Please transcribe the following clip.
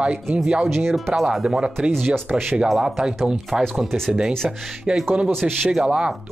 Vai enviar o dinheiro para lá, demora 3 dias para chegar lá, tá? Então faz com antecedência. E aí quando você chega lá,